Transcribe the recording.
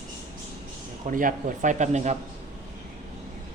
เดี๋ยวขออนุญาตเปิดไฟแป๊บหนึ่งครับ